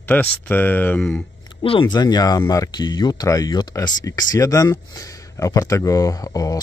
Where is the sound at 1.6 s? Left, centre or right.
Centre.